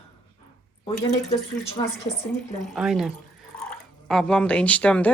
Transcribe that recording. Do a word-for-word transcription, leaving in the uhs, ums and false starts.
O yemekle su içmez kesinlikle. Aynen. Ablam da eniştem de.